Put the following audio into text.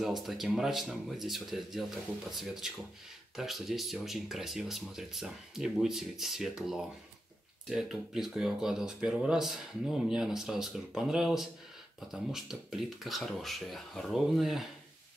Казалось таким мрачным. Вот здесь вот я сделал такую подсветочку. Так что здесь все очень красиво смотрится и будет светло. Эту плитку я укладывал в первый раз, но мне она, сразу скажу, понравилась, потому что плитка хорошая, ровная.